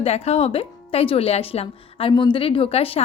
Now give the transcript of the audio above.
দেখা হবে, তাই চলে আসলাম। আর মন্দিরে ঢোকার